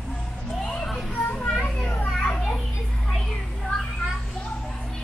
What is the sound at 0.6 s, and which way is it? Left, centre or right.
Children playing, centre.